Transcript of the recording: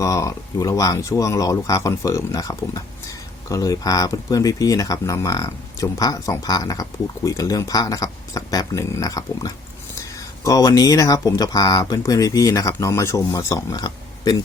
ก็อยู่ระหว่างช่วงรอลูกค้า confirm นะครับผมนะ ก็เลยพาเพื่อนๆพี่ๆนะครับนำมาชมพระสองพระนะครับ พูดคุยกันเรื่องพระนะครับ สักแป๊บหนึ่งนะครับผมนะ ก็วันนี้นะครับผมจะพาเพื่อนๆพี่ๆนะครับน้องมาชมมาส่องนะครับ เป็น